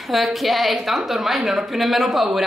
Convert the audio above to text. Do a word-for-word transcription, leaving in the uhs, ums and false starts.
Ok, tanto ormai non ho più nemmeno paura.